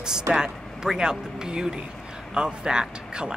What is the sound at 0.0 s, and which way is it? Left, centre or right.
Speech, centre.